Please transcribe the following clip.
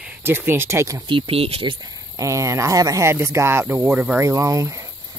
Just finished taking a few pictures, and I haven't had this guy out the water very long.